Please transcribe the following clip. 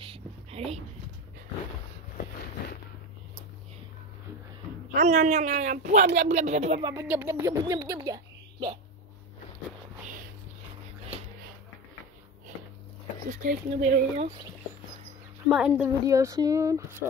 Ready? Yum, yum, yum, yum, yum. Yeah. Just taking the wheels off. I might end the video soon. So.